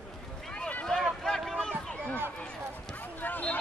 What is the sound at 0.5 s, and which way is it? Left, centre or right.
Run, left.